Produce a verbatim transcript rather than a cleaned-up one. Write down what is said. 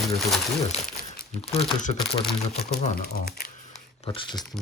Ile tego tu jest. Niektóre to jeszcze tak ładnie zapakowane. O, patrzcie z tym.